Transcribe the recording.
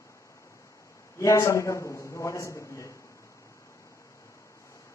यह है समीकरण 2 से जो हमने सिद्ध किया है।